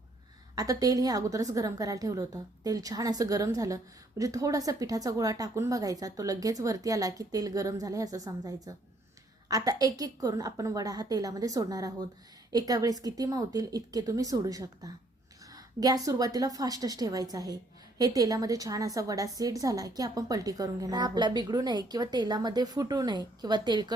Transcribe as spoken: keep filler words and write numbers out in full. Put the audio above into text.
आता तेल हे अगोदरच गरम करायला ठेवलं होतं. तेल छान असं गरम झालं म्हणजे थोडासा पिठाचा गोळा टाकून बघायचा, तो लगेच वरती आला की तेल गरम झालं असं समजायचं. आता एक एक करून आपण वडा हा तेलामध्ये सोडणार आहोत. एका वेळेस किती मावतील इतके तुम्ही सोडू शकता. गॅस सुरुवातीला फास्टच ठेवायचा आहे. हे तेलामध्ये छान असा वडा सेट झाला की आपण पलटी करून घेणार. आपला बिघडू नये किंवा तेलामध्ये फुटू नये किंवा तेलकट.